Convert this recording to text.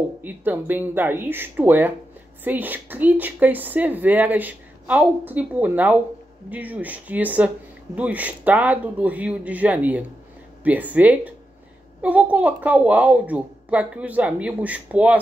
E também da Isto É, fez críticas severas ao Tribunal de Justiça do Estado do Rio de Janeiro. Perfeito? Eu vou colocar o áudio para que os amigos possam.